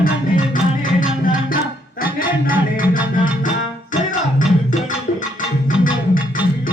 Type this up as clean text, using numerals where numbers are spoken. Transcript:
நன்னே நானே நன்னானா தன்னே நானே நன்னானா. செய்தார். திருத்தணியில் இருந்து வரும்.